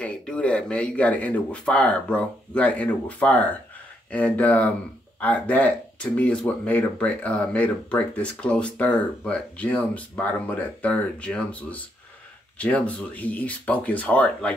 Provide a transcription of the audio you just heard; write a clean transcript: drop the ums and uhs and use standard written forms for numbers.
Can't do that, man. You got to end it with fire, bro. You got to end it with fire. And that to me is what made a break this close third. But Jimz, bottom of that third, Jimz, he spoke his heart. Like,